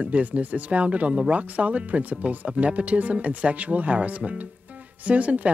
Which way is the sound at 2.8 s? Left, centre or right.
Right.